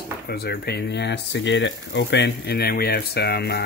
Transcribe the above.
Those are a pain in the ass to get it open. And then we have some